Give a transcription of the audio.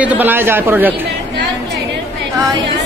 तो बनाया जाए प्रोजेक्ट?